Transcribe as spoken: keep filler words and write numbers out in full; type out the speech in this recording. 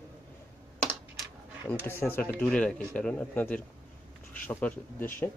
আমি একটু সেন্সরটা দূরে রাখি, কারণ আপনাদের সবার উদ্দেশ্যে।